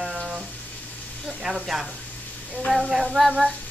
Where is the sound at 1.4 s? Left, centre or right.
Centre.